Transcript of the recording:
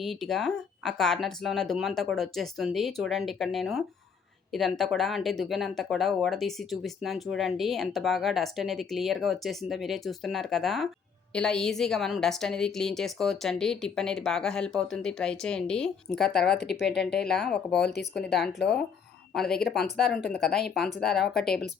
నీట్గా ఆ కార్నర్స్లో ఉన్న దుమ్మంతా కూడా వచ్చేస్తుంది. చూడండి, ఇక్కడ నేను ఇదంతా కూడా అంటే దువ్వెనంతా కూడా ఊడదీసి చూపిస్తున్నాను చూడండి, ఎంత బాగా డస్ట్ అనేది క్లియర్గా వచ్చేసిందో మీరే చూస్తున్నారు కదా. ఇలా ఈజీగా మనం డస్ట్ అనేది క్లీన్ చేసుకోవచ్చండి. టిప్ అనేది బాగా హెల్ప్ అవుతుంది, ట్రై చేయండి. ఇంకా తర్వాత టిప్ ఏంటంటే, ఇలా ఒక బౌల్ తీసుకుని దాంట్లో మన దగ్గర పంచదార ఉంటుంది కదా, ఈ పంచదార ఒక టేబుల్